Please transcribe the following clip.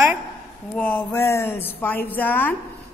Vowels. Fives are.